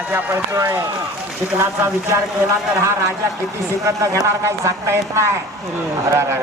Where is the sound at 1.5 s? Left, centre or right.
Right.